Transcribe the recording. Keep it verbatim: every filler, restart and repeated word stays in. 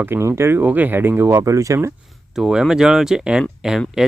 In interview. Okay, heading એવું આપેલું છે એમને. તો એમાં જણાવેલું છે એન એમ.